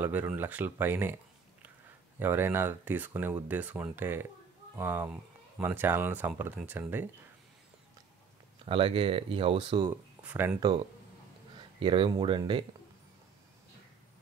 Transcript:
42 లక్షల పైనే. ఎవరైనా తీసుకునే ఉద్దేశం ఉంటే మన ఛానల్ని సంప్రదించండి. అలాగే ఈ హౌసు ఫ్రంట్ 23 అండి.